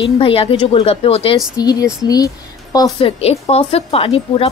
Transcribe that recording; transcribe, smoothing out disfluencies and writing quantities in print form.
इन भैया के जो गोलगप्पे होते हैं सीरियसली परफेक्ट, एक परफेक्ट पानी पूरा।